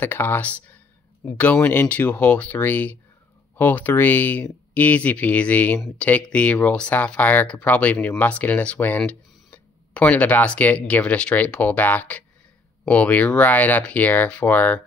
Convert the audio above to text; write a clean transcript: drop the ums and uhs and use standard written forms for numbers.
The Coss going into hole 3. Hole 3, easy peasy. Take the roll sapphire, could probably even do musket in this wind. Point at the basket, give it a straight pull back. We'll be right up here for